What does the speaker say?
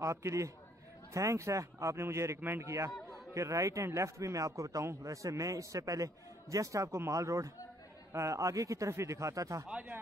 आपके लिए thanks है, आपने मुझे रिकमेंड किया। फिर right and left भी मैं आपको बताऊं, वैसे मैं इससे पहले जस्ट आपको माल रोड आगे की तरफ ही दिखाता था।